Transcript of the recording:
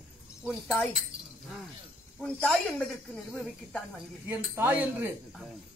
உன் தாய், உன் தாய் என்பதற்கு நிரூபிக்கத்தான் வந்தேன். என் தாய் என்று.